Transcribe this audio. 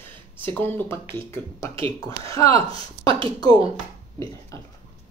Secondo pacchetto, pacchetto. Ah, pacchettone. Bene, allora.